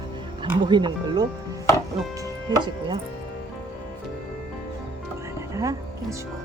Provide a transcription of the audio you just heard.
안 보이는 걸로 이렇게 해주고요. 하나 껴주고.